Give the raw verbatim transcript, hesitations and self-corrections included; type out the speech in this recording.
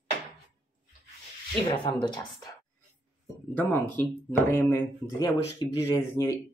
I wracamy do ciasta. Do mąki dodajemy dwie łyżki bliżej.